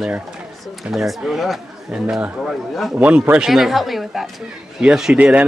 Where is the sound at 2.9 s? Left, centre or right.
Right.